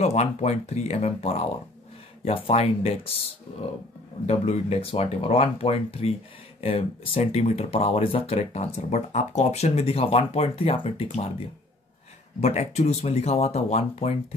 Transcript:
1.3 mm per hour या phi index, W index, whatever, 1.3 centimetre per hour is the correct answer. But आपको option में दिखा 1.3, आपने टिक मार दिया, बट एक्चुअली उसमें लिखा हुआ था 1.3।